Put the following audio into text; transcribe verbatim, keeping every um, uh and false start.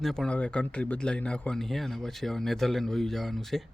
ને પણ હવે કન્ટ્રી બદલાવી નાખવાની છે અને પછી હવે નેધરલેન્ડ વયું જવાનું છે.